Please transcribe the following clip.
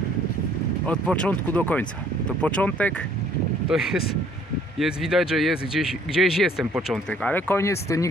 Od początku do końca. To początek to jest widać, że jest gdzieś jest ten początek, ale koniec to